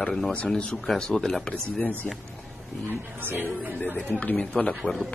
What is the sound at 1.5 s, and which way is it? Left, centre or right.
Speech, left.